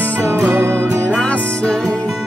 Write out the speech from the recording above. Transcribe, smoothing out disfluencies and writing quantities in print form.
Song, and I say.